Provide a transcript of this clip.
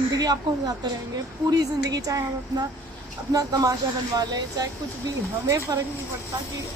ज़िंदगी आपको हंसाते रहेंगे, पूरी ज़िंदगी, चाहे हम अपना अपना तमाशा बनवा लें, चाहे कुछ भी, हमें फ़र्क नहीं पड़ता कि।